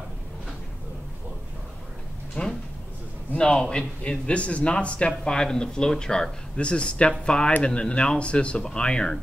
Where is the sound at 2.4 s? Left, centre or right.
Left.